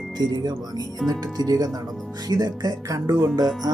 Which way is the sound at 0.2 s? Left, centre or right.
Right.